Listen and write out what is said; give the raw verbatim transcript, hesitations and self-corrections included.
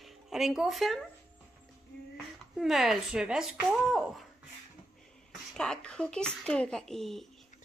Er det en god film? Mølse, værsgo. Der er cookie-stykker i.